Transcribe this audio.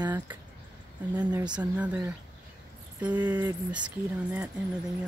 And then there's another big mesquite on that end of the